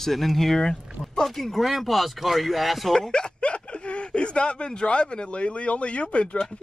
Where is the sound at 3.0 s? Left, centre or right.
Centre.